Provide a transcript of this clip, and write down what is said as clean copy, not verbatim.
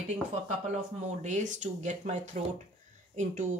Waiting for a couple of more days to get my throat into